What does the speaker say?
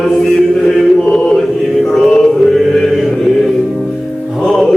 Зітри мої провини.